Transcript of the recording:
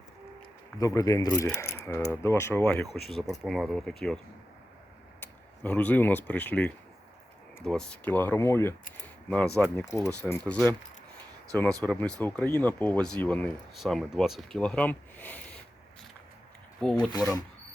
Добрий день, друзі. До вашої уваги хочу запропонувати отакі от грузи у нас прийшли 20 кілограмові на заднє колесо МТЗ. Це у нас виробництво Україна, по вазі вони саме 20 кг. По отворам.